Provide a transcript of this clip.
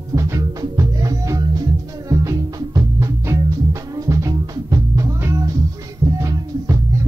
They live the life. All pretense.